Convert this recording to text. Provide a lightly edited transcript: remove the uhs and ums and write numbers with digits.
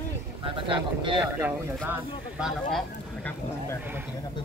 นายประชาของแก้วนะครับผู้ใหญ่บ้านบ้านละอ้อนะครับหมู่18ตำบลเขียงอำเภอ